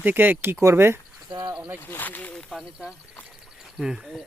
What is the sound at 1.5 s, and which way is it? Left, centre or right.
Snake, right.